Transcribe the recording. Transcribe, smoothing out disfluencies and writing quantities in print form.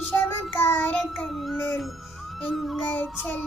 விஷமக்கார கண்ணன் எங்கள்.